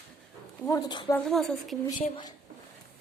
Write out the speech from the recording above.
Burada toplantı masası gibi bir şey var.